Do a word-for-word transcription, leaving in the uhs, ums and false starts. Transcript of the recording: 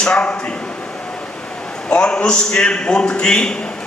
Shop थी और उसके बुत की।